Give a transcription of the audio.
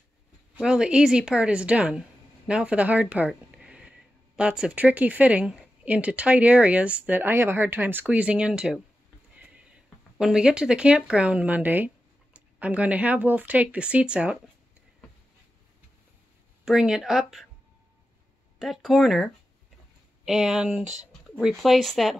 Well, the easy part is done. Now for the hard part. Lots of tricky fitting into tight areas that I have a hard time squeezing into. When we get to the campground Monday, I'm going to have Wolf take the seats out, bring it up that corner, and replace that.